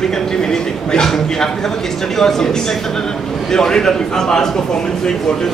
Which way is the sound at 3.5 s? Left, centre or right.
Centre.